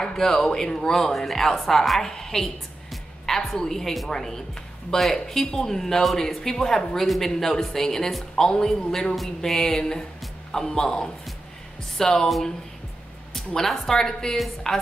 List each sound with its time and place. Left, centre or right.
0.0 s speech: centre
2.9 s music: centre
4.1 s speech: centre
13.6 s speech: centre